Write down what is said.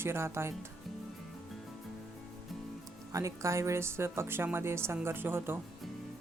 राहत आहेत आणि काही वेळेस पक्षामध्ये संघर्ष होतो.